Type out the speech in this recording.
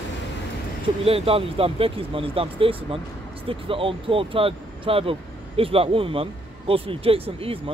Should be laying down with these damn Beckys, man, these damn Stacey, man. Stick with your own 12 tribe of Israelite woman, man. Goes through Jakes and E's, man.